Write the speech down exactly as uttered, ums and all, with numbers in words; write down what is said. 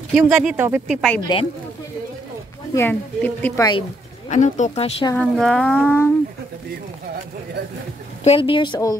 Yung ganito, fifty-five din? Yan, fifty-five. Ano to? Kasya hanggang twelve years old.